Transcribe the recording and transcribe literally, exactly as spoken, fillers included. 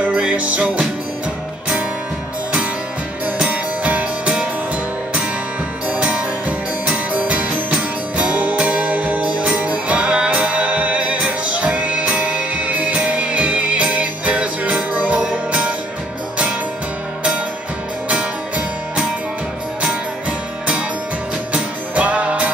Soul. Oh, my sweet desert rose.